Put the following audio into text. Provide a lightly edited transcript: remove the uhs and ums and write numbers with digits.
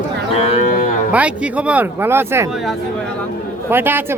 ভাই কি খবর, ভালো আছেন? কয়টা আছে?